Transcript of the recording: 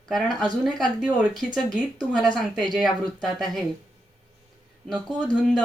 कारण अजून एक अगदी ओळखीचं गीत तुम्हाला सांगते जे या वृत्तात आहे. नको धुंद.